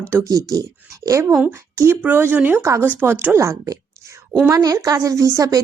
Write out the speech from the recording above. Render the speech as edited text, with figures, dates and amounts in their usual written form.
কি কি এবং কি প্রয়োজনীয় কাগজপত্র লাগবে। ওমানের কাজের ভিসা পেতে।